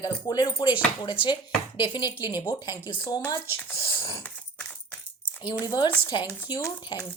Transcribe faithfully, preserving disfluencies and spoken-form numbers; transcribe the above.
গেল, কোলের উপরে এসে পড়েছে, ডেফিনেটলি নেব। Thank you so much, universe, thank you, thank.